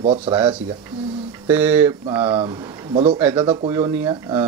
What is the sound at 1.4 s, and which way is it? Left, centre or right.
Speech, centre.